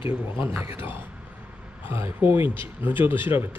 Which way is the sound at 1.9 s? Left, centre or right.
Right.